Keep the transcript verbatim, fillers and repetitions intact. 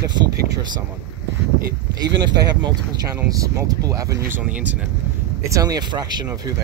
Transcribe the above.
A full picture of someone. It, even if they have multiple channels, multiple avenues on the internet, it's only a fraction of who they